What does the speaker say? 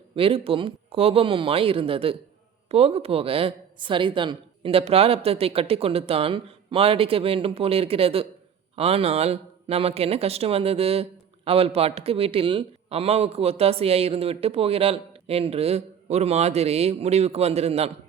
வெறுப்பும் கோபமுமாய் இருந்தது. போக போக சரிதான், இந்த பிராரப்தத்தை கட்டிக்கொண்டு தான் மாரடிக்க வேண்டும் போலிருக்கிறது. ஆனால் நமக்கு என்ன கஷ்டம் வந்தது? அவள் பாட்டுக்கு வீட்டில் அம்மாவுக்கு ஒத்தாசையாய் இருந்துவிட்டு போகிறாள் என்று ஒரு மாதிரி முடிவுக்கு வந்திருந்தான்.